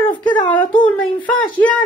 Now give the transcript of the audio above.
كده على طول، ما ينفعش يعني.